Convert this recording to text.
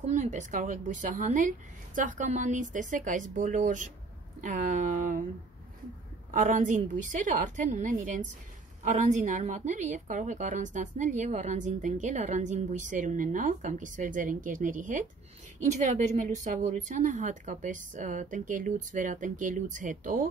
Նույնպես կարող եք բույսը հանել ծաղկամանից, տեսեք, այս բոլոր առանձին բույսերը արդեն ունեն իրենց առանձին արմատները եւ կարող եք առանձնացնել եւ առանձին տնկել, առանձին բույսեր ունենալ կամ կիսվել ձեր ընկերների հետ։ Ինչ վերաբերում է լուսավորությանը, հատկապես տնկելուց, վերատնկելուց հետո։